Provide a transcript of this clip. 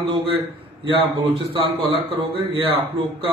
दोगे या बलूचिस्तान को अलग करोगे, ये आप लोग का।